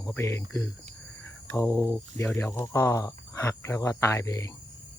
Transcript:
เขาไปเองคือ เขาเดี๋ยวเขาก็หักแล้วก็ตายไปเอง